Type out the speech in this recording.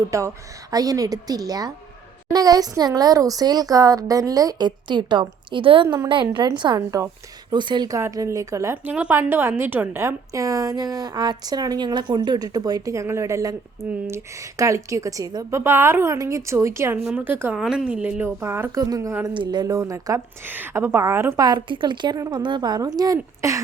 കേട്ടോ, അത് ഞാൻ എടുത്തില്ല. പിന്നെ ഗൈസ്, ഞങ്ങൾ റുസൈൽ ഗാർഡനിൽ എത്തി കേട്ടോ. ഇത് നമ്മുടെ എൻട്രൻസ് ആണ് കേട്ടോ റുസൈൽ ഗാർഡനിലേക്കുള്ള. ഞങ്ങൾ പണ്ട് വന്നിട്ടുണ്ട്. ഞങ്ങൾ അച്ഛനാണെങ്കിൽ ഞങ്ങളെ കൊണ്ടുവിട്ടിട്ട് പോയിട്ട് ഞങ്ങളിവിടെ എല്ലാം കളിക്കുകയൊക്കെ ചെയ്തു. അപ്പോൾ പാറു ആണെങ്കിൽ ചോദിക്കുകയാണ്, നമുക്ക് കാണുന്നില്ലല്ലോ, പാർക്കൊന്നും കാണുന്നില്ലല്ലോ എന്നൊക്കെ. അപ്പോൾ പാറു പാർക്കിൽ കളിക്കാനാണ് വന്നത്. പാറു ഞാൻ.